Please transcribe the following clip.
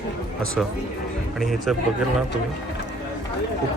असं. आणि ह्याचं बघेल ना तुम्ही, खूप.